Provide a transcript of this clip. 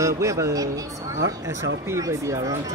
We have a SRP maybe around.